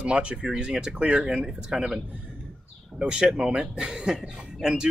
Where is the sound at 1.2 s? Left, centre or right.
Centre.